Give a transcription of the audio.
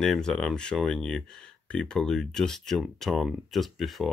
Names that I'm showing you, people who just jumped on just before.